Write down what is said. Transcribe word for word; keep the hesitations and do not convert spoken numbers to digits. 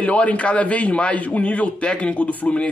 Melhorem cada vez mais o nível técnico do Fluminense.